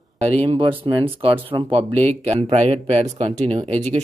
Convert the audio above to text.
Reimbursements cuts from public and private payers continue. Education.